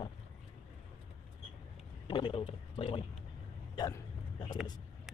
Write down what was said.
Yan.